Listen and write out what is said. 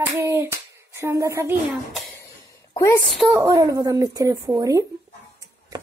Che sono andata via. Questo ora lo vado a mettere fuori.